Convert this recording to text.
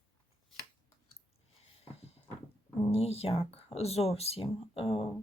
Ніяк зовсім.